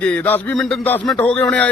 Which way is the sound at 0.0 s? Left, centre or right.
Centre.